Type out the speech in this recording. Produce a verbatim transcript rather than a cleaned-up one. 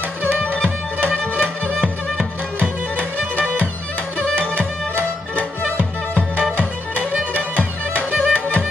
(no speech)